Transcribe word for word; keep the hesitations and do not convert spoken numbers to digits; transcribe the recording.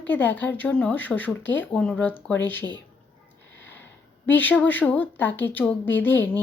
দেখার জন্য শ্বশুরকে অনুরোধ করে সে। বিশ্ববসু তাকে চোখ বেঁধে।